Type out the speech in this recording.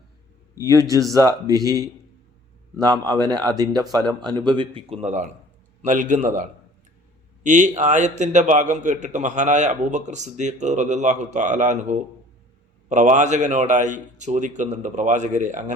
യുജ്സ ബിഹി, നാം അവനെ അതിന്റെ ഫലം അനുഭവിപ്പിക്കുന്നതാണ്, നൽകുന്നതാണ്. ഈ ആയത്തിന്റെ ഭാഗം കേട്ടിട്ട് മഹാനായ അബൂബക്കർ സിദ്ദീഖ് റളിയല്ലാഹു തആല അൻഹു പ്രവാചകനോടായി ചോദിക്കുന്നുണ്ട്, പ്രവാചകരെ, അങ്ങനെ